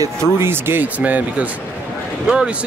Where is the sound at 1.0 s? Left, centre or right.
Right.